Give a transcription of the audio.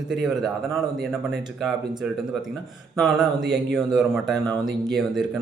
தெரிய வருது. அதனால் வந்து என்ன பண்ணிட்டு இருக்கா அப்படின்னு சொல்லிட்டு வந்து பார்த்தீங்கன்னா, நான்லாம் வந்து எங்கேயும் வந்து வரமாட்டேன், நான் வந்து இங்கேயே வந்து இருக்கேன்.